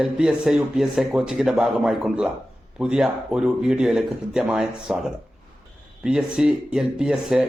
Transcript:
LPSA UPSA കോച്ചിങ്ങിന്റെ ഭാഗമായിക്കൊണ്ടുള്ള പുതിയ ഒരു വീഡിയോയിലേക്ക് ഹൃദ്യമായ സ്വാഗതം. PSC LPSA.